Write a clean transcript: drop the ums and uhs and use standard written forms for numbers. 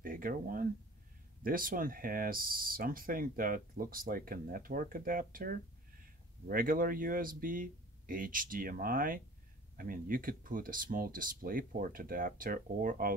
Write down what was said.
Bigger one. This one has something that looks like a network adapter, regular USB, HDMI. I mean, you could put a small DisplayPort adapter or